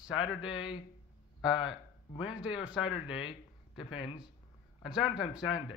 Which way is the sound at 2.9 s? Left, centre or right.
Left.